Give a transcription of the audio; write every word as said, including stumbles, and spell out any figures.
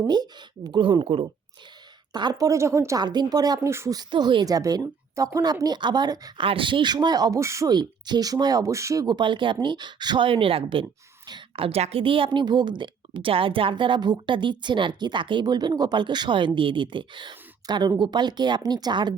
তুমি গ্রহণ করো। তারপরে যখন চার দিন পরে আপনি সুস্থ হয়ে যাবেন, তখন আপনি আবার, আর সেই সময় অবশ্যই সেই সময় অবশ্যই গোপালকে আপনি শয়নে রাখবেন। আর যাকে দিয়ে আপনি ভোগ যা যার দ্বারা ভোগটা দিচ্ছেন আর কি, তাকেই বলবেন গোপালকে শয়ন দিয়ে দিতে। কারণ গোপালকে আপনি চার।